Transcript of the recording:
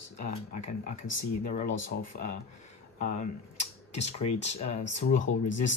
I can see there are lots of discrete through-hole resistance.